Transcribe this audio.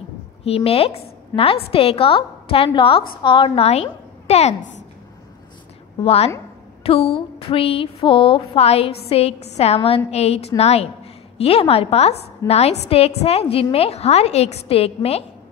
He makes 9 stack of 10 blocks or 9 tens. 1, 2, 3, 4, 5, 6, 7, 8, 9. ये हमारे पास 9 stacks हैं जिनमें हर एक स्टैक में।